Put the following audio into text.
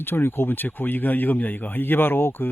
신촌리 고분 체코 이겁니다. 이게 바로 그